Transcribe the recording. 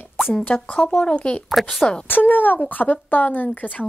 진짜 커버력이 없어요. 투명하고 가볍다는 그